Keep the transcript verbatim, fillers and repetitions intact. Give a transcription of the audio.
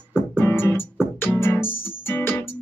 (no speech)